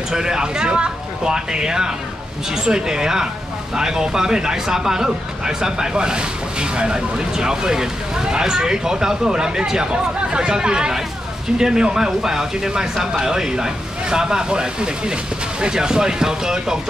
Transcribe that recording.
吹咧红烧，大块啊，毋是细块啊。来500买，来300好，来300块来，我甜开来，予恁食过瘾。来鳕鱼头刀，阁有人欲食无？快较紧的来，今天没有卖500哦，今天卖300而已，来300块来，紧来紧来，欲食鳕鱼头刀动。